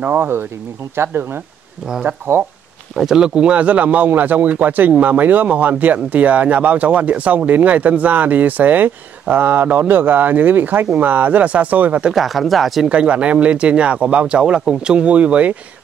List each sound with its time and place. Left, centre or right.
0.0 s speech: right
0.9 s speech: right
3.0 s speech: centre; by 12.0 s right
12.1 s speech: centre
12.8 s speech: right